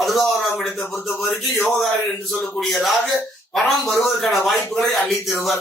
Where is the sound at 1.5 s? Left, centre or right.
Centre.